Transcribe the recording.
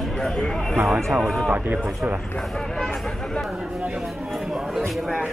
买完菜我就打的回去了。